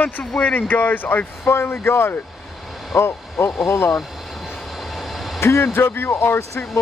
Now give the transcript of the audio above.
Months of waiting, guys, I finally got it. Oh, hold on. PNWER St.